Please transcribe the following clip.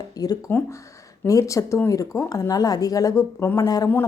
இருக்கும், நீர்ச்சத்தும் இருக்கும். அதனால் அதிக அளவு ரொம்ப நேரமும்.